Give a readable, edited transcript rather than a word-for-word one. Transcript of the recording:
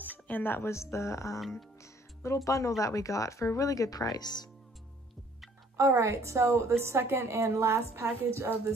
And that was the little bundle that we got for a really good price. All right, so the second and last package of the